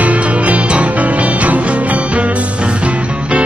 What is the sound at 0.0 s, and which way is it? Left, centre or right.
Music, right.